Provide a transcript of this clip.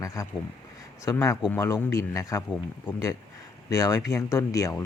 นะครับผมส่วนมากผมมาลงดินนะครับผมจะเหลือไว้เพียงต้นเดียว